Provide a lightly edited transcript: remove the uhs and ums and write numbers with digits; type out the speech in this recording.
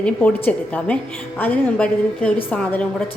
ഇനി പൊടിച്ചെടുക്കാമേ. അതിന് മുമ്പായിട്ട് ഇതിനകത്ത് ഒരു സാധനവും കൂടെ.